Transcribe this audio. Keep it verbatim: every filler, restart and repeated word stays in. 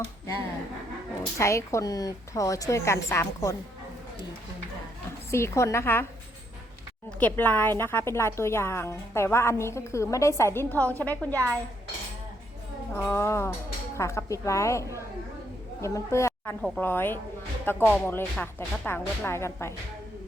จ้า โอ้ใช้คนทอช่วยกันสามคน สี่คนค่ะ สี่คนนะคะ เก็บลายนะคะ เป็นลายตัวอย่าง แต่ว่าอันนี้ก็คือไม่ได้ใส่ดิ้นทองใช่ไหมคุณยาย อ๋อ ค่ะก็ปิดไว้ เดี๋ยวมันเปื้อนพันหกร้อยตะกอหมดเลยค่ะ แต่ก็ต่างลวดลายกันไป